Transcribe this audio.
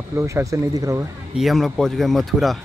आप लोग शायद से नहीं दिख रहा होगा, ये हम लोग पहुंच गए मथुरा।